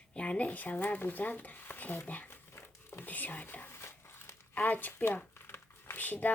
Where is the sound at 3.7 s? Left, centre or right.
Left.